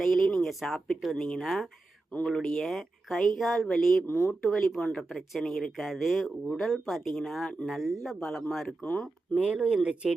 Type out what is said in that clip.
Daily நீங்கள் சாப்பிட்டு வந்தீங்கன்னா உங்களுடைய கைகால் வலி, மூட்டு வலி போன்ற பிரச்சனை இருக்காது. உடல் பார்த்தீங்கன்னா நல்ல பலமாக இருக்கும். மேலும் இந்த செடி.